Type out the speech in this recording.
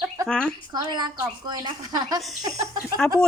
ฮะ ขอเวลากอบโกยนะคะ เอาพูด